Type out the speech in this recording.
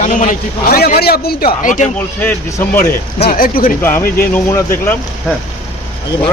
আনুমানিক। আমাকে বলছে ডিসেম্বরে। হ্যাঁ, একটুখানি। কিন্তু আমি যে নমুনা দেখলাম, হ্যাঁ। ওরা।